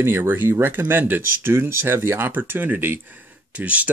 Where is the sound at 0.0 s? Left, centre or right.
Right.